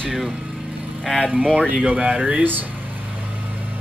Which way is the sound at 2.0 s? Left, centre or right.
Right.